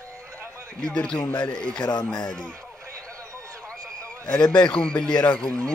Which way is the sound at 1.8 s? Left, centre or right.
Left.